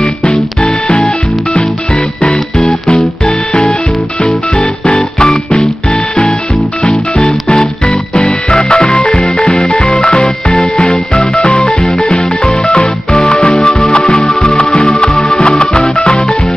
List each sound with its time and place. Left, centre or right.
0.2 s music: left
2.9 s music: left
6.8 s music: left